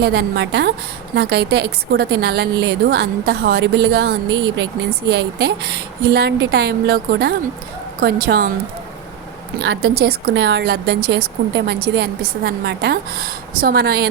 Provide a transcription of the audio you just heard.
లేదనమాట. నాకైతే ఎగ్స్ కూడా తినాలని లేదు, అంత హారిబుల్గా ఉంది ఈ ప్రెగ్నెన్సీ అయితే. ఇలాంటి టైంలో కూడా కొంచెం అర్థం చేసుకునే వాళ్ళు అర్థం చేసుకుంటే మంచిది అనిపిస్తుంది అనమాట. సో మనం.